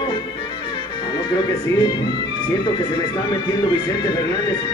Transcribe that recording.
Ah, no creo que sí. Siento que se me está metiendo Vicente Fernández.